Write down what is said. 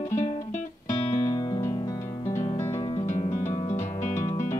(no speech)